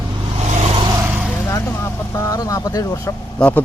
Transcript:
ഏതാണ്ട് 46-47 വർഷം.